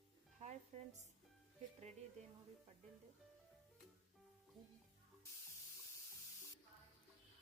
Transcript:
Hi friends, ಹಿಟ್ಟು ready ಇದೆ ನೋಡಿ ಪಡ್ಡಿಂದು.